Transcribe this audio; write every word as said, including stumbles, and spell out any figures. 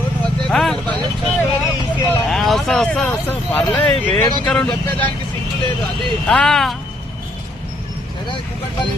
ఆ? ఆ, వస్తా వస్తా వస్తా, పర్లే, బేఫికర్ ఉండు. చెప్పేదానికి సిగ్గు లేదు అది. ఆ. సరే, కూకట్పల్లి.